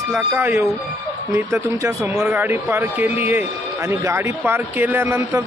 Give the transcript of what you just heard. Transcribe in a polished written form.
का येऊ? मी तर तुमच्या समोर गाडी पार्क केली आहे आणि गाडी पार्क केल्यानंतर.